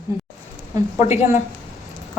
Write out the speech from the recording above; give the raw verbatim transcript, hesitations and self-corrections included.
പൊട്ടിക്കുന്ന.